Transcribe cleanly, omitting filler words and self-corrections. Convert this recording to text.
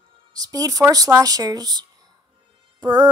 Speed Force Slashers.